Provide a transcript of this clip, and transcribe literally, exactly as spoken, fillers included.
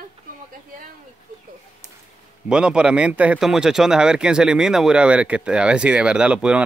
Como que si eran miquitos. Bueno, para mientras estos muchachones, a ver quién se elimina, voy a ver, que, a ver si de verdad lo pudieron.